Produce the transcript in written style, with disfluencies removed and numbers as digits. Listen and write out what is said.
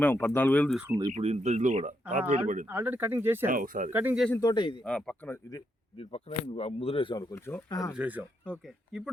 మేము 14,000 తీసుకుంది ఇప్పుడు ఇంత ఇల్లు కూడా టాప్ రేట్ పడింది. ఆల్రెడీ కటింగ్ చేశారు. ఒకసారి కటింగ్ చేసిన తోట ఇది. పక్కన ఇది, దీని పక్కన ముదిరేసాం కొంచెం, అది చేసాం. ఓకే, ఇప్పుడు.